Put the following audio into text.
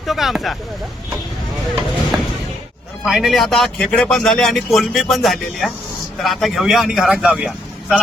तो का आमचा. तर फायनली आता खेकडे पण झाले आणि कोलंबी पण झालेली आहे. तर आता घेऊया आणि घरात जाऊया. चला.